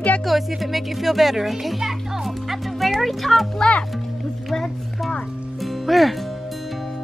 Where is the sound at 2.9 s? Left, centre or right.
Centre.